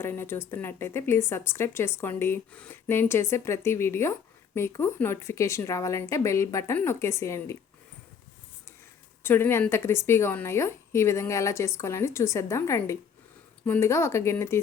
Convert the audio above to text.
ఎవరైనా చూస్తున్నట్టయితే please subscribe చేసుకోండి. నేను చేసే ప్రతి వీడియో మీకు నోటిఫికేషన్ రావాలంటే బెల్ బటన్ నొక్కేసేయండి. చూడండి ఎంత క్రిస్పీగా ఉన్నాయో. ఈ విధంగా ఎలా చేసుకోవాలని చూసేద్దాం రండి. ముందుగా ఒక గిన్నె.